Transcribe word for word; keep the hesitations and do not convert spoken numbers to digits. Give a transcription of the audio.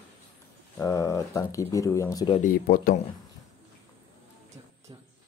uh, tangki biru yang sudah dipotong.